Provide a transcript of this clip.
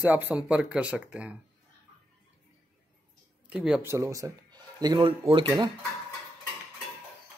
से आप संपर्क कर सकते हैं। ठीक है, अब चलो सेट, लेकिन ओढ़ के ना।